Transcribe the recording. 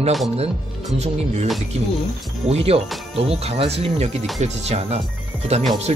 없는 금속림 요요 느낌입니다. 오히려 너무 강한 슬립력이 느껴지지 않아 부담이 없을.